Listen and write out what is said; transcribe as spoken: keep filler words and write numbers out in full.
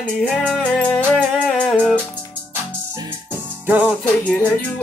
Need help. Don't take it how you.